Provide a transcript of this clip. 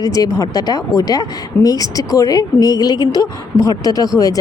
যে ভর্তাটা ওইটা মিক্সড করে নিয়ে গেলে কিন্তু ভর্তাটা হয়ে যায়।